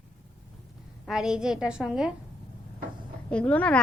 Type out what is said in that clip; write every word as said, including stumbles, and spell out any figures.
আর এই যে এটার সঙ্গে এগুলো না।